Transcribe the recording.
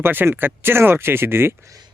100% ఖచ్చితంగా వర్క్ చేసిద్ది ఇది.